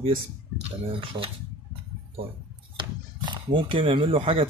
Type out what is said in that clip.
بيسمع. تمام، شاطر. طيب ممكن يعمل له حاجة.